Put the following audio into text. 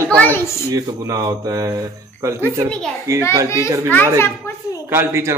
ये तो गुनाह होता है। कल टीचर भी मारेगी, कल टीचर।